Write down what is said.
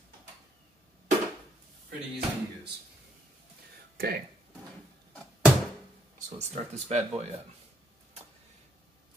Pretty easy to use. Okay, so let's start this bad boy up.